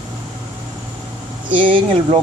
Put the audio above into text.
En el bloque.